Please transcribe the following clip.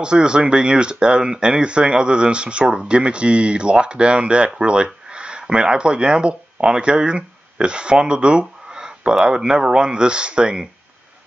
See this thing being used in anything other than some sort of gimmicky lockdown deck, really. I mean, I play Gamble on occasion. It's fun to do, but I would never run this thing.